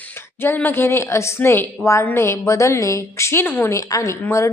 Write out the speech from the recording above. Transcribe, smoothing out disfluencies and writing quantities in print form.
जन्म घेणे, असणे, वाढणे, बदलणे, क्षीण होणे आणि मरणे.